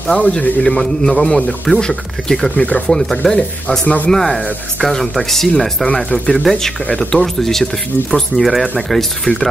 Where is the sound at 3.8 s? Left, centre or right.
Left.